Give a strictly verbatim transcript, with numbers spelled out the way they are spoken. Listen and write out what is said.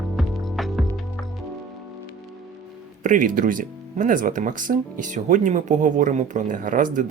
Привіт, друзі! Мене звати Максим, і сьогодні ми поговоримо про негаразди.